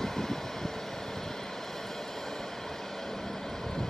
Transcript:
(no speech)